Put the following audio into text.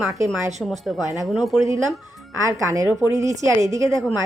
মাকে মায়ের সমস্ত গয়নাগুলোও পরিয়ে দিলাম আর কানেরও পরিয়ে দিয়েছি। আর এদিকে দেখো মায়ের।